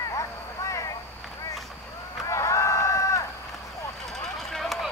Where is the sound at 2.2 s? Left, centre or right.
Left.